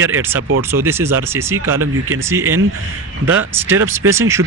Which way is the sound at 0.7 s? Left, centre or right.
Centre.